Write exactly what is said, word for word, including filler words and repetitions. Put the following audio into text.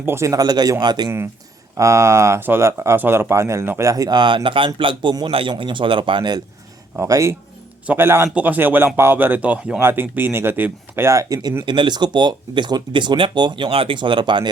Po kasi nakalagay yung ating uh, solar uh, solar panel, no? Kaya uh, naka-unplug po muna yung inyong solar panel. Okay? So kailangan po kasi walang power ito, yung ating P negative. Kaya in, in, inalis ko po, disconnect ko yung ating solar panel.